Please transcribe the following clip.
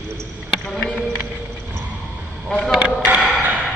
Tatlo.